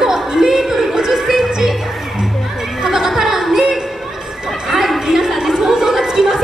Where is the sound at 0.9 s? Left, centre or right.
Centre.